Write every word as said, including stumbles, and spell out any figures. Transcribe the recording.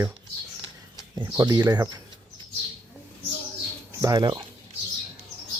นี่พอดีเลยครับ ได้แล้ว